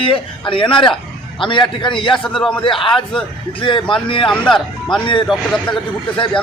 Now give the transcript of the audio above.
आणि येणाऱ्या आम्ही या ठिकाणी या संदर्भामध्ये आज इथले माननीय आमदार माननीय डॉक्टर रत्नाकरजी गुट्टे साहेब.